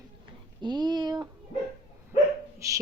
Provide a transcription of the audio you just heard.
І ще.